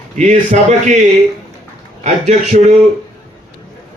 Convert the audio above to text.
ఈ సభకి అధ్యక్షుడు.